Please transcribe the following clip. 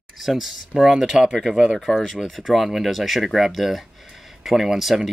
Since we're on the topic of other cars with drawn windows, I should have grabbed the 2170